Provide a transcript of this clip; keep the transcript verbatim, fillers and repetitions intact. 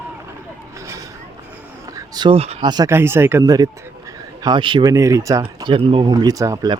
So असा काहीसा एकंदरीत हा शिवनेरीचा जन्मभूमीचा आपल्या.